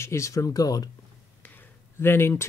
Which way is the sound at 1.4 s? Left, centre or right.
Left.